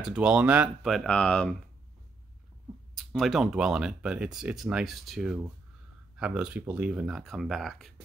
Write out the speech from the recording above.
To dwell on that, but well, I don't dwell on it, but it's nice to have those people leave and not come back.